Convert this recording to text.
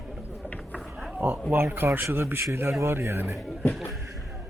Var, karşıda bir şeyler var yani.